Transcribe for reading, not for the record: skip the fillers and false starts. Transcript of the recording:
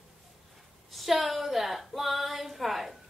Show that Lyme pride.